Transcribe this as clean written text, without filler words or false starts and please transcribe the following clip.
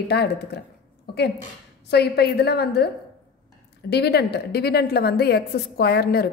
எடுத்துக்கிறேன். Okay, so இப்போ இதில் வந்து டிவிடெண்ட்டில் வந்து எக்ஸ் ஸ்கொயர்னு இருக்குது.